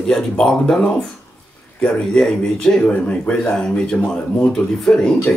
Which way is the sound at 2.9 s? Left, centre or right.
Left.